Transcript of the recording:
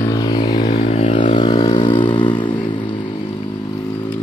(no speech)